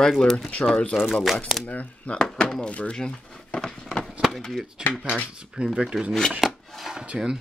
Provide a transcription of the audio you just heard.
Regular Charizard Level X in there, not the promo version. So I think you get 2 packs of Supreme Victors in each tin.